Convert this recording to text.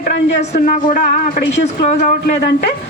Run చేస్తున్నా కూడా అక్కడ ఇష్యూస్ క్లోజ్ అవ్వట్లేదంటే.